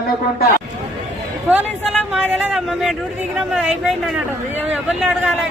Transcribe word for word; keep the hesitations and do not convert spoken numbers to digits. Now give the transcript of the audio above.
పోలీసులకు మా తెలియదమ్మా, మేము డ్యూటీ దిగినాం, అది అయిపోయింది అన్నట్టు. ఎవరిని అడగాలి?